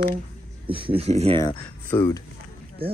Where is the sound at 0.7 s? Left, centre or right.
Centre.